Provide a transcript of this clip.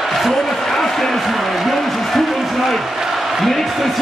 So, das erste ist mal. Jungs, es tut uns leid. Nächstes